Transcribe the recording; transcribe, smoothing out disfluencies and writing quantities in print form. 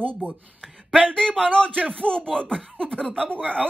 Fútbol. Perdimos anoche el fútbol, pero estamos.